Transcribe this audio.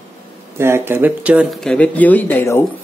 Và kệ bếp trên, kệ bếp dưới đầy đủ.